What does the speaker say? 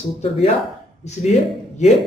सूत्र दिया, इसलिए ये।